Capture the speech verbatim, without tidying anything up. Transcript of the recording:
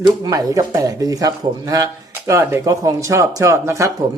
ลุคใหม่ก็แปลกดีครับผมนะฮะก็เด็กก็คงชอบชอบนะครับผม